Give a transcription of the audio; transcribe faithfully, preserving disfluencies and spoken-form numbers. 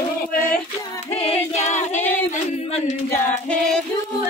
जाहे जाहे मन मन जाहे।